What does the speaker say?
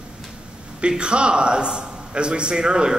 Because, as we've seen earlier,